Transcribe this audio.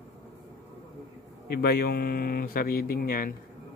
Iba yung sa reading niyan.